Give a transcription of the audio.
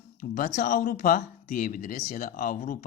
Batı Avrupa diyebiliriz ya da Avrupa.